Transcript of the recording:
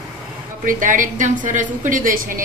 આપણી દાળ એકદમ સરસ ઉકળી ગઈ છે અને.